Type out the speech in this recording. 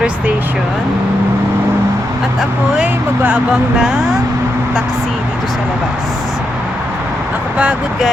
Station. At ako'y mag-aabang ng taxi dito sa labas. Nakapagod, guys.